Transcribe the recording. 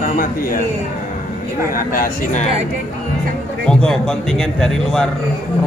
Rahmati ya. Ini ada asinan. Ada di Samudra. Monggo kontingen dari luar.